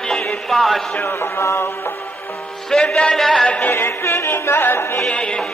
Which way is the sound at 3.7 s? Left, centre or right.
Left.